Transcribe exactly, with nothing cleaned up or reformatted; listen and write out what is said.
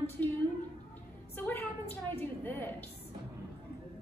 Tube. So what happens when I do this?